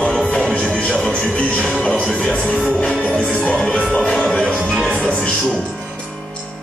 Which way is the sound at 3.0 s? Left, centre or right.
Centre.